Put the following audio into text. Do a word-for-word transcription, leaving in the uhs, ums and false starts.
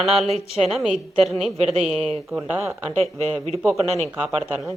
ప్రాణాలు ఇచ్చైనా మీ ఇద్దరిని విడదీయకుండా, అంటే విడిపోకుండా నేను కాపాడతాను.